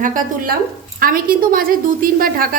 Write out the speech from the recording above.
ঢাকা তুললাম। আমি কিন্তু মাঝে 2-3 বার ঢাকা।